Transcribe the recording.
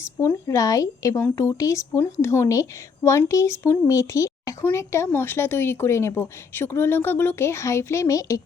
Spoon রাই এবং 2 spoon ধনে, 1 spoon মেথি। এখন একটা মশলা তৈরি করে নেব। শুকনো লঙ্কাগুলোকে হাই ফ্লেমে।